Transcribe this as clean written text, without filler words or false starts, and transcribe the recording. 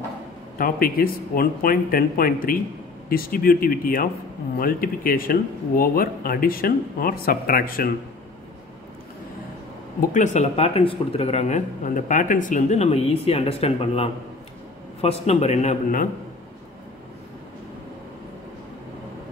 Topic is 1.10.3 distributivity of multiplication over addition or subtraction. புக்கில் சில patterns கொடுத்துருக்குறாங்க. அந்த பேட்டர்ன்ஸ்லேருந்து நம்ம ஈஸியாக அண்டர்ஸ்டாண்ட் பண்ணலாம். ஃபர்ஸ்ட் நம்பர் என்ன அப்படின்னா